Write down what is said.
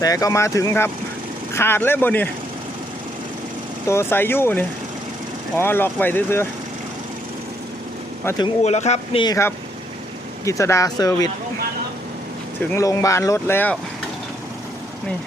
แต่ก็มาถึงครับ ขาดเลยบ่เนี่ย ตัวไซยู่เนี่ย อ๋อ ล็อกไว้ซื่อๆมาถึงอู่แล้วครับนี่ครับกฤษดาเซอร์วิส ถึงโรงพยาบาลรถแล้ว นี่